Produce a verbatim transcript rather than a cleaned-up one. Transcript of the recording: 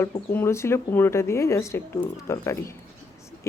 অল্প কুমড়ো ছিল, কুমড়োটা দিয়ে জাস্ট একটু তরকারি।